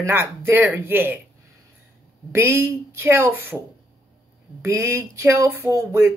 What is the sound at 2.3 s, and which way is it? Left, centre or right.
A woman's voice, right.